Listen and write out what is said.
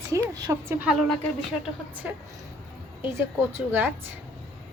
সবচেয়ে ভালো লাগার বিষয়টা হচ্ছে এই যে কচু গাছ।